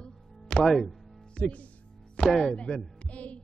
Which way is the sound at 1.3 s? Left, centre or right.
Left.